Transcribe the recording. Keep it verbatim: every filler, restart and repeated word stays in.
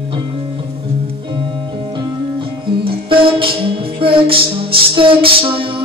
In the back of bricks on sticks on your.